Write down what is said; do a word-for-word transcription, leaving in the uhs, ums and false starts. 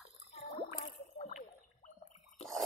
তারা মাছ ধরতে।